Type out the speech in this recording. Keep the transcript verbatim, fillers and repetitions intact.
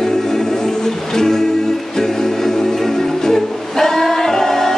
(no speech)